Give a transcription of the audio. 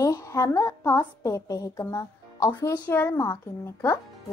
මේ හැම pass paper එකකම official මාකින් එක.